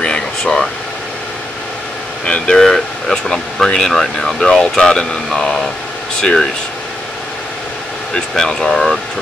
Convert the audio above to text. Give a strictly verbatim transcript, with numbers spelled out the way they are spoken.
Angle, sorry. And they're, that's what I'm bringing in right now. They're all tied in in uh, series. These panels are.